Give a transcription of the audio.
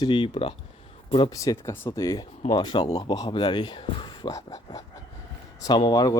Bura. Bura bisetkasıdır. Maşallah, baxa bilərik. Bəh, bəh, bəh. Samovarı.